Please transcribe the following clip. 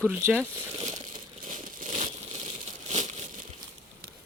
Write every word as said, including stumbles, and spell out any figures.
Kuracağız.